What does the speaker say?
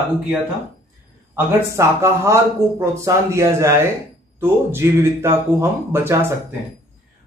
लागू किया था। अगर शाकाहार को प्रोत्साहन दिया जाए तो जैव विविधता को हम बचा सकते हैं।